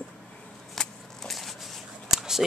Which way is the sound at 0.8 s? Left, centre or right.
Centre.